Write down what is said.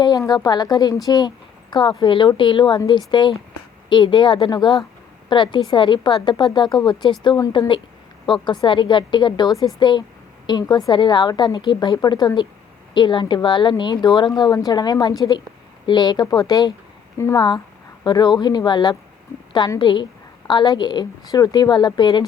ఆప్యాయంగా పలకరించి కాఫీలు టీలు అందిస్తే ఇదే అదనుగా ప్రతిసారి పద్ద పద్దాక వచ్చేస్తూ ఉంటుంది. ఒక్కసారి గట్టిగా డోసిస్తే ఇంకోసారి రావటానికి భయపడుతుంది. ఇలాంటి వాళ్ళని దూరంగా ఉంచడమే మంచిది. లేకపోతే మా రోహిణి వాళ్ళ తండ్రి అలాగే శృతి వాళ్ళ పేరెంట్స్.